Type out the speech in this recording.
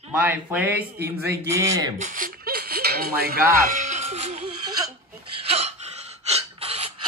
My face in the game. Oh my god.